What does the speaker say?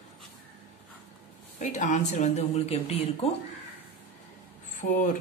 Right, answer வந்து உங்களுக்கு எப்படி இருக்கும்? 4.